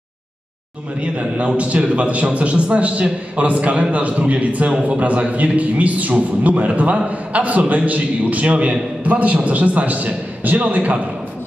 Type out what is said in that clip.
Numer 1 Nauczyciele 2016 oraz kalendarz drugie liceum w obrazach Wielkich Mistrzów numer 2 Absolwenci i uczniowie 2016. Zielony kadr.